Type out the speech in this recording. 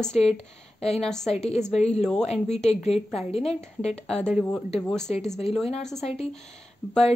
Rate in our society is very low, and we take great pride in it that the divorce rate is very low in our society. But